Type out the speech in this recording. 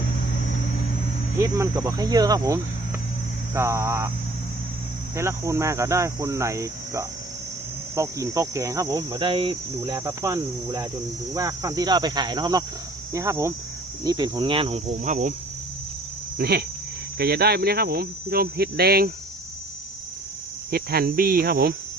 เห็ดมันก็บ่ค่อยเยอะครับผม ก็แต่ละคนมาก็ได้ คนไหนก็ปอกิ๋นปอแก๋งครับผม บ่ได้ดูแลปะปั้น ดูแลจ๋นเถิงว่าขั้นตี้ได้เอาไปขายนะครับเนาะ นี่ครับผม นี่เป๋นผลงานของผมครับผม นี่ ก็จะได้มาเนี่ยครับผม คุณผู้ชม เห็ดแดง เห็ดถ่านบี้ครับผม